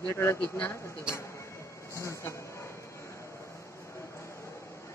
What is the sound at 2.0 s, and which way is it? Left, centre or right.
Speech, left.